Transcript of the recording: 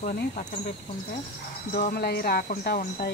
కొని పక్కన పెట్టుకుంటే దోమలు అవి రాకుండా ఉంటాయి.